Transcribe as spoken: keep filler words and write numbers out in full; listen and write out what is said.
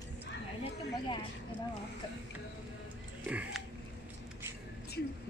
Nhảy lên cái bờ gà thì đâu rồi.